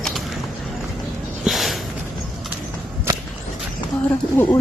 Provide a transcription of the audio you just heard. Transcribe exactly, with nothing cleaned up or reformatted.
Parang uulan.